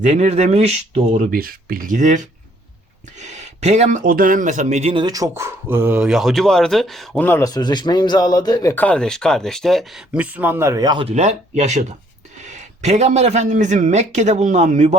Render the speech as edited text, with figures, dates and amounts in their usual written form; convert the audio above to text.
Denir demiş. Doğru bir bilgidir. Peygamber o dönem mesela Medine'de çok Yahudi vardı. Onlarla sözleşme imzaladı ve kardeş kardeş de Müslümanlar ve Yahudiler yaşadı. Peygamber Efendimizin Mekke'de bulunan mübarek